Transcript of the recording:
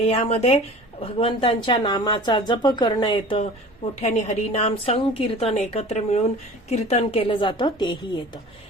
यामध्ये भगवंतांच्या नामाचा जप करणं येतं, मोठ्याने हरिनाम संकीर्तन एकत्र मिळून कीर्तन केलं जातं तेही येतं.